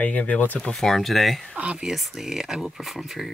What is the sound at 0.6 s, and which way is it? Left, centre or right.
Speech, centre.